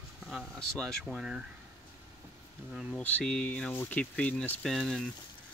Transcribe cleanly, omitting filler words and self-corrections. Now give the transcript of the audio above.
Slash winter. We'll see, you know, we'll keep feeding this bin and